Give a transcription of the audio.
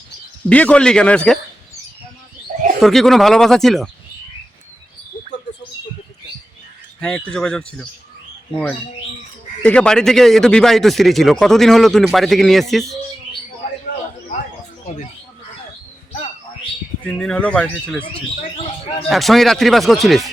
বিয়ে করলি কেন আজকে? তোর কি কোনো ভালোবাসা ছিল? হ্যাঁ, একটু যোগাযোগ ছিল মোবাইলে। একে বাড়ি থেকে, এ তো বিবাহিত স্ত্রী ছিল, কতদিন হলো তুই বাড়ি থেকে নিয়ে এসেছিস? 3 দিন হলো বাড়ি থেকে চলে এসেছি। একসঙ্গে রাত্রি বাস করছিলিস?